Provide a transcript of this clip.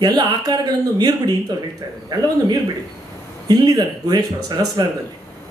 ಎಲ್ಲ ಆಕಾರಗಳನ್ನು ಮೀರ್ಬಿಡಿ ಅಂತ ಅವ್ರು ಹೇಳ್ತಾ ಇದ್ದಾರೆ. ಎಲ್ಲವನ್ನು ಮೀರ್ಬಿಡಿ. ಇಲ್ಲಿದ್ದಾನೆ ಗುಹೇಶ್ವರ ಸಹಸ್ರಾರದಲ್ಲಿ.